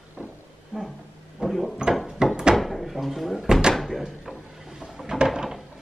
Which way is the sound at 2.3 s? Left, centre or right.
Right.